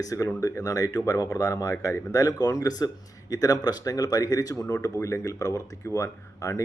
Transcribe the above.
കേസുകളുണ്ട് എന്നാണ് ഏറ്റവും പരമപ്രധാനമായ കാര്യം. എന്തായാലും കോൺഗ്രസ് ഇത്തരം പ്രശ്നങ്ങൾ പരിഹരിച്ച് മുന്നോട്ട് പോയില്ലെങ്കിൽ പ്രവർത്തിക്കുവാൻ.